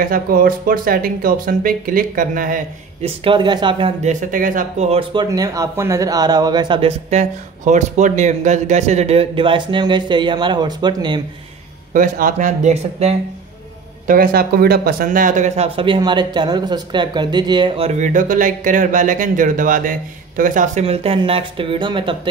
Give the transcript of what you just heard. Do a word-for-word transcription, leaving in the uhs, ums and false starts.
Guys आपको hotspot setting के option पे क्लिक करना है। इसके बाद गाइस आप यहाँ देख सकते हैं गाइस आपको हॉटस्पॉट नेम आपको नज़र आ रहा होगा। गाइस आप देख सकते हैं hotspot name guys device name guys यही है हमारा हॉटस्पॉट नेम। तो गाइस आप यहाँ देख सकते हैं। तो गाइस आपको वीडियो पसंद आया तो गाइस आप सभी हमारे चैनल को सब्सक्राइब कर दीजिए और वीडियो को लाइक करें और बेल आइकन जरूर दबा दें। तो गाइस आपसे मिलते हैं नेक्स्ट वीडियो में, तब तक।